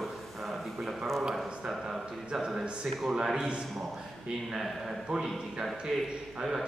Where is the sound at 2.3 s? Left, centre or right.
Centre.